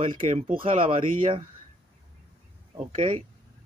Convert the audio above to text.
El que empuja la varilla, ok.